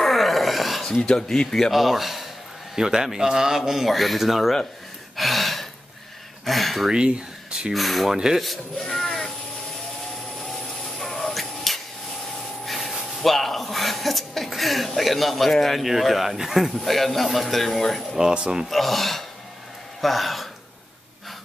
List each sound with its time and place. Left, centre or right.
0.0 s a sound: centre
1.0 s speech: centre
1.7 s a man's voice: centre
3.8 s speech: centre
5.1 s gasp: centre
6.4 s a sound: centre
6.9 s speech: right
7.7 s speech: centre
8.1 s a man's voice: centre
8.7 s speech: centre
11.0 s a sound: centre
12.6 s speech: centre
18.3 s speech: right
18.7 s speech: centre